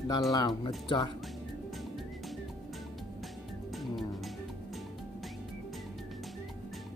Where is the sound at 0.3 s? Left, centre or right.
Centre.